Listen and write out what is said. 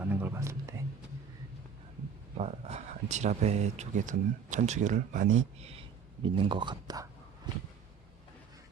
많은 걸 봤을 때 안치라베 쪽에서는 천주교를 많이 믿는 것 같다.